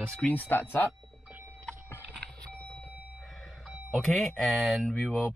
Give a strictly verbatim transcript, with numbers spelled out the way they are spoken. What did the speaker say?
The screen starts up. Okay, and we will